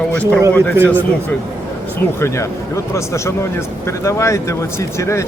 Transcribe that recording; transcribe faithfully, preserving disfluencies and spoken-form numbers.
Ось проводиться слухання. І от просто, шановні, передавайте оці ці речі.